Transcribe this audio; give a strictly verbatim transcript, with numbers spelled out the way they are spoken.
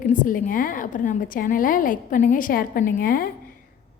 சொல்லுங்கள். அப்புறம் நம்ம சேனலை லைக் பண்ணுங்கள், ஷேர் பண்ணுங்கள்.